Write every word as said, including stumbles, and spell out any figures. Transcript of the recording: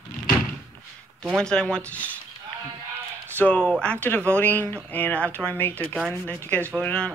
The ones that I want to. So after the voting and after I make the gun that you guys voted on,